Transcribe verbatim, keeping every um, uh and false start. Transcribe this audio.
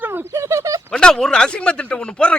வேண்டா ஒரு அசிங்கமா தின்ட்டு ஒன்று போடுற.